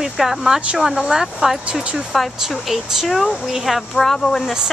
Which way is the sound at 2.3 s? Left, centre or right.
Centre.